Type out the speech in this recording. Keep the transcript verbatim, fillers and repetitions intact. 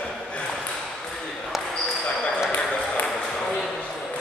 Tak, tak, tak, tak, dasz radę, dasz radę.